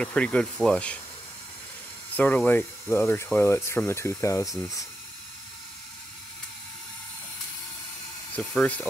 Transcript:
A pretty good flush. Sort of like the other toilets from the 2000s. So first